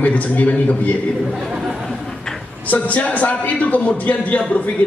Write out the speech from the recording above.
Dicengkiwengi kepiye gitu. Sejak saat itu kemudian dia berpikir.